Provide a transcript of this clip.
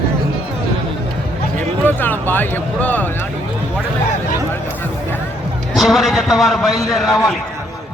ఎప్పుడో కాణబ్బా, ఎప్పుడో. చివరి జత వారు బయలుదేరి రావాలి.